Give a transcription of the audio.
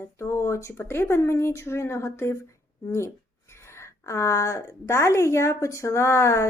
То чи потрібен мені чужий негатив? Ні. А далі я почала.